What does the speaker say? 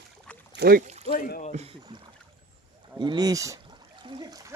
ওই ইলিশ।